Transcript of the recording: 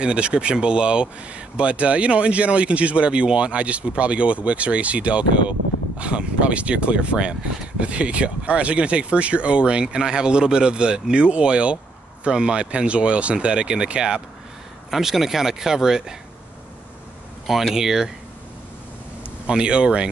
In the description below. But you know, in general, you can choose whatever you want. I just would probably go with Wix or ACDelco. Probably steer clear of Fram. But there you go. All right, so you're gonna take first your O-ring, and I have a little bit of the new oil from my Pennzoil synthetic in the cap. I'm just gonna kind of cover it on here on the O-ring.